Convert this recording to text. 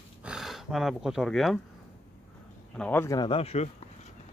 Mana bu qatorga ham mana ozginadan shu.